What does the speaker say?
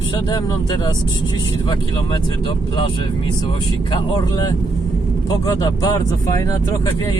Przede mną teraz 32 km do plaży w miejscowości Caorle. Pogoda bardzo fajna, trochę wieje.